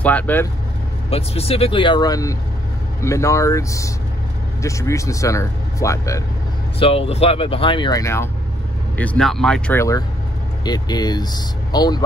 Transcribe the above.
Flatbed, but specifically I run Menards Distribution Center flatbed. So the flatbed behind me right now is not my trailer. It is owned by